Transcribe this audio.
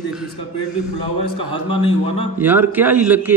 देखिए इसका पेट भी फुला हुआ है, इसका हाजमा नहीं हुआ ना यार, क्या ही लगे।